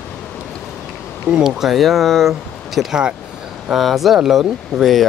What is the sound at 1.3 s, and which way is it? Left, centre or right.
Speech, centre.